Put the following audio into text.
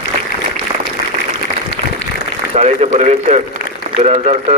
शाळेचे पर्यवेक्षक बिराजदार सर.